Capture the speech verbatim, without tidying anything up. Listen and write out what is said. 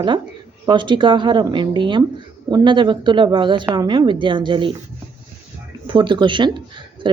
పౌష్టికాహారం ఎండిఎం, ఉన్నత వ్యక్తుల భాగస్వామ్యం విద్యాంజలి. Fourth question.